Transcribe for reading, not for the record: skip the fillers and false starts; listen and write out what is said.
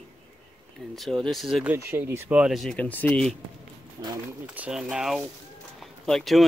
And so this is a good shady spot, as you can see. It's now like 2